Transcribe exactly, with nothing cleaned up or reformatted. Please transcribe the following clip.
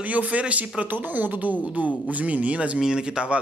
E ofereci pra todo mundo, do, do, os meninos, as meninas que tava.